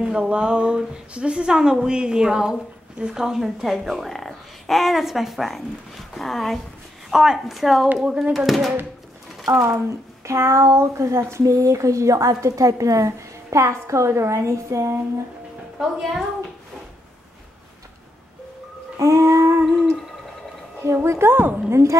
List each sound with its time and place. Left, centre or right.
0.0 s speech: right; by 6.6 s centre
7.1 s a woman's voice: centre
7.4 s speech: centre
8.0 s speech: centre
8.5 s speech: centre
9.7 s speech: right
15.8 s speech: centre
18.9 s a sound: right
20.8 s a woman's voice: right